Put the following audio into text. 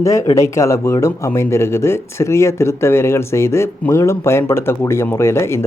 இந்த இடைக்கால வீடும் அமைந்திருக்குது. சிறிய திருத்த வேலைகள் செய்து மீளும் பயன்படுத்தக்கூடிய முறையில் இந்த